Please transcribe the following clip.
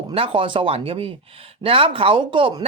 นครสวรรค์ครับพี่นะครับเขากบ